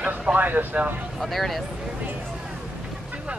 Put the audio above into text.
Just behind us now. Oh, there it is.